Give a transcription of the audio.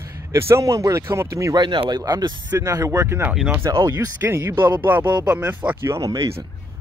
If someone were to come up to me right now, like I'm just sitting out here working out, you know what I'm saying? Oh, you skinny, you blah, blah, blah, blah, blah. Man, fuck you. I'm amazing.